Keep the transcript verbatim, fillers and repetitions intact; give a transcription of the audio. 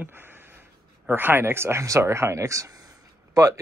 Or Hynix, I'm sorry, Hynix. But